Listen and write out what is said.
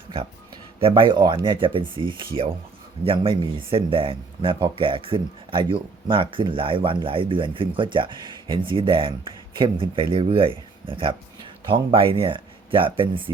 ครับแต่ใบอ่อนเนี่ยจะเป็นสีเขียวยังไม่มีเส้นแดงนะพอแก่ขึ้นอายุมากขึ้นหลายวันหลายเดือนขึ้นก็จะเห็นสีแดงเข้มขึ้นไปเรื่อยๆนะครับท้องใบเนี่ยจะเป็นสี